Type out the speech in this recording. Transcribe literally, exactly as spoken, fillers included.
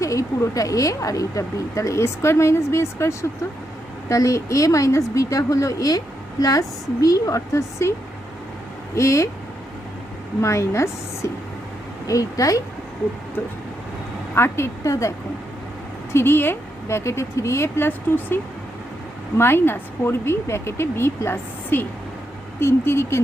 এই পুরোটা এ আর এইটা বি তাহলে A square minus B square সূত্র তাহলে এ মাইনাস বিটা হলো এ প্লাস বি অর্থাৎ সি এ মাইনাস সি এইটাই উত্তর আটেরটা দেখো থ্রি এ ব্র্যাকেটে three A plus two C minus four B ব্র্যাকেটে B plus C তিন তিরিকে।